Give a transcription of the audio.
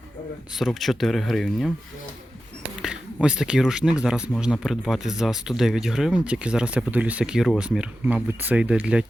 44 гривні. Ось такий рушник зараз можна придбати за 109 гривень. Тільки зараз я подивлюсь, який розмір. Мабуть, це йде для